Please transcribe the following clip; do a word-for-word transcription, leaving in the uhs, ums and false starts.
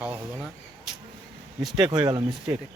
খাওয়া হলো না। মিস্টেক হয়ে গেল, মিস্টেক।